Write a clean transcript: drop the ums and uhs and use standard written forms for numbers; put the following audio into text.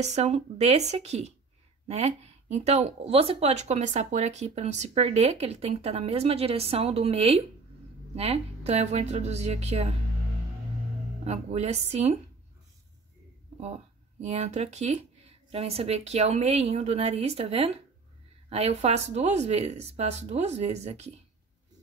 Direção desse aqui, né? Então, você pode começar por aqui pra não se perder, que ele tem que estar na mesma direção do meio, né? Então, eu vou introduzir aqui a agulha assim, ó, e entro aqui, pra mim saber que é o meinho do nariz, tá vendo? Aí, eu faço duas vezes, passo duas vezes aqui.